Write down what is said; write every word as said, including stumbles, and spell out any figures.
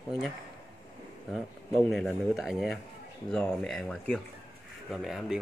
Bác nhá. Đó, bông này là nớ tại nhà em, giò mẹ ngoài kia, giò mẹ em đi.